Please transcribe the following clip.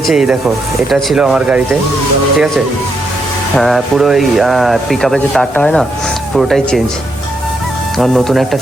এই দেখো, এটা ছিল আমার গাড়িতে, ঠিক আছে। হ্যাঁ, পুরো এই পিক আপের যে তারটা হয় না, পুরোটাই চেঞ্জ। আর নতুন একটা।